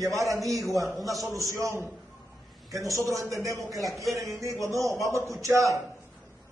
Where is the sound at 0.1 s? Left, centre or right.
Right.